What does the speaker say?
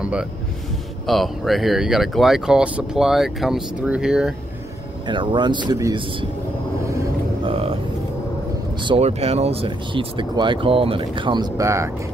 But oh, right here, you got a glycol supply. It comes through here and it runs through these solar panels and it heats the glycol and then it comes back.